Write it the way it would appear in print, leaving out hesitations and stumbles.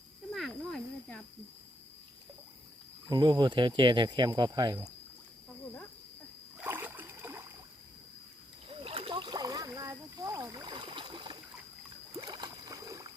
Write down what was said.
จะหมากน้อยมันจะจับ มึงดูผู้แถวเจแถวแคมก็ไผ่บ่ ขอบคุณนะ ตกใส่น้ำลายพ่อพ่อ